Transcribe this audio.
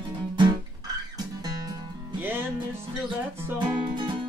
Yeah, and there's still that song.